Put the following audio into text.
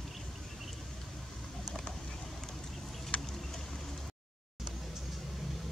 (no speech)